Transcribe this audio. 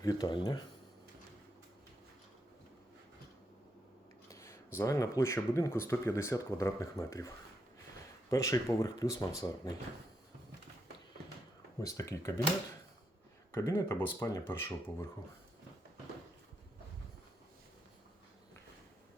Вітальня. Загальна площа будинку 150 квадратних метрів. Перший поверх плюс мансардний. Ось такий кабінет. Кабінет або спальня першого поверху.